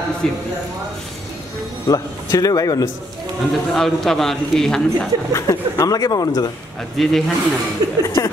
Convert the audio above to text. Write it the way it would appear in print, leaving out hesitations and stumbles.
ल छिटो ल्याऊ भाइ भन्नुहोस्। अन्त अरू तपाईँहरूले केही खानुहुन्छ? हामीलाई के पकाउनुहुन्छ त? जे जे खाने।